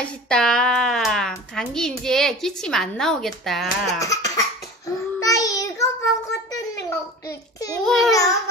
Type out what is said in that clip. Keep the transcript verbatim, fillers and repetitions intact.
맛있다. 감기 이제 기침 안 나오겠다. 나 이거 보고 듣는 거 기침이. 우와.